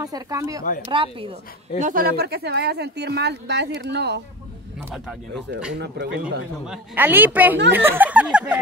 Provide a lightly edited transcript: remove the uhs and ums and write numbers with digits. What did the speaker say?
Hacer cambio rápido. No solo porque se vaya a sentir mal, va a decir no. No falta alguien, no. Una pregunta. Alipe.